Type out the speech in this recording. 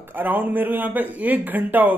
Around मेरे को यहाँ पे 1 घंटा हो।